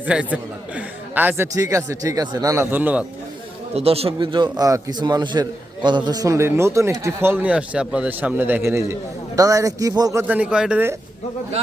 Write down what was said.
আচ্ছা, ঠিক আছে, ঠিক আছে, না না, ধন্যবাদ। তো দর্শকবৃন্দ, কিছু মানুষের কথা তো শুনলে, নতুন একটি ফল নিয়ে আসছে আপনাদের সামনে, দেখেন এই যে দাদা, এটা কি ফল জানি কয়টা রে?